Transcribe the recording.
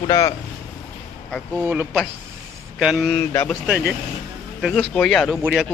Aku lepaskan double stand je, terus koyak tu body aku.